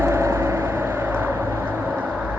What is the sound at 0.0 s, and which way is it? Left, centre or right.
Vehicle, right.